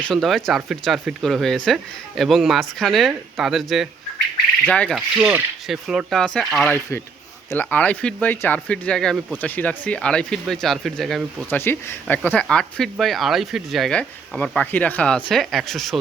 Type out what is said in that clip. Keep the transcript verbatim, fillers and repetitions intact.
দেওয়ায় চার ফিট চার ফিট করে হয়েছে এবং মাঝখানে তাদের যে জায়গা ফ্লোর, সেই ফ্লোরটা আছে আড়াই ফিট। তাহলে আড়াই ফিট বাই চার ফিট জায়গায় আমি পঁচাশি রাখছি, আড়াই ফিট বাই চার ফিট জায়গায় আমি পঁচাশি, এক কথায় আট ফিট বাই আড়াই ফিট জায়গায় আমার পাখি রাখা আছে একশো।